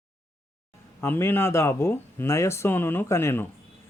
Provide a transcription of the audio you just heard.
అమ్మీనాదాబు నయస్సోనును కనెను.